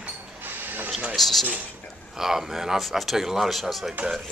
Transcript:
That was nice to see. Oh, man, I've taken a lot of shots like that.